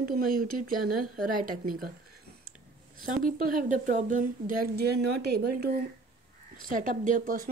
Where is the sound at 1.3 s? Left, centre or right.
Right.